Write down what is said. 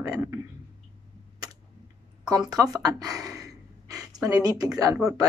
Verwenden? Kommt drauf an. Das ist meine Lieblingsantwort, by